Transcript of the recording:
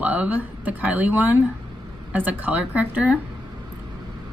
Love the Kylie one as a color corrector.